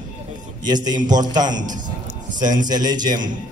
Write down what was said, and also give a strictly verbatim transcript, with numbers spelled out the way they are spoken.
Este important să înțelegem.